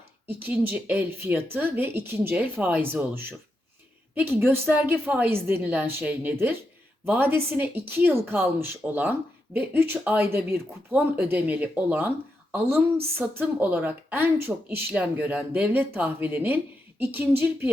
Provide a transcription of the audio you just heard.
ikinci el fiyatı ve ikinci el faizi oluşur. Peki gösterge faiz denilen şey nedir? Vadesine 2 yıl kalmış olan ve 3 ayda bir kupon ödemeli olan, alım satım olarak en çok işlem gören devlet tahvilinin ikincil